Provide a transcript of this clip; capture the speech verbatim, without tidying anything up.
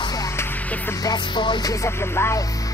It's the best four years of your life.